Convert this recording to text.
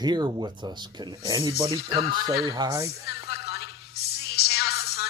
Here with us. Can anybody come say hi?